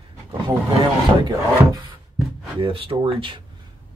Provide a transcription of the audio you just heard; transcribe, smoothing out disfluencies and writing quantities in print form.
The whole panel, take it off. You have storage.